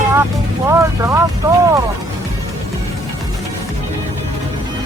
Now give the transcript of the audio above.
Aking Ford Raptor.